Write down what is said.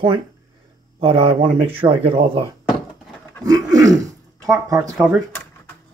Point, but I want to make sure I get all the top parts covered.